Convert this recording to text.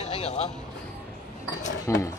Anh hiểu không? Ừ.